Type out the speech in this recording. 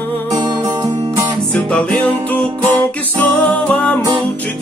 Seu talento conquistou a multidão.